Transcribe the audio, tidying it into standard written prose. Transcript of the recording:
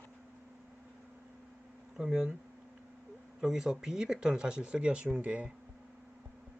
그러면 여기서 BE 벡터는 사실 쓰기가 쉬운 게.